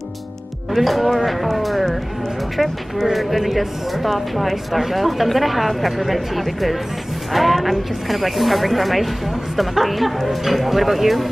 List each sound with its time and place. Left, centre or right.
0.7 s speech: centre